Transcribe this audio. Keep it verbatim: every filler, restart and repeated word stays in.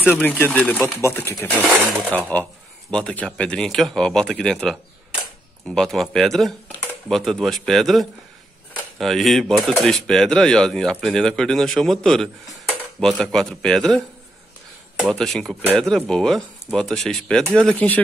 Esse é o brinquedo dele. Bota, bota aqui, quer ver? Vamos botar, ó. Bota aqui a pedrinha aqui, ó. Ó, bota aqui dentro, ó. Bota uma pedra. Bota duas pedras. Aí, bota três pedras. Aí, ó, aprendendo a coordenação motora. Bota quatro pedras. Bota cinco pedras, boa. Bota seis pedras e olha quem chegou.